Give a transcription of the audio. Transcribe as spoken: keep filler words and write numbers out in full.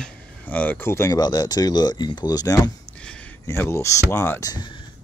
Uh, cool thing about that too, look, you can pull this down and you have a little slot.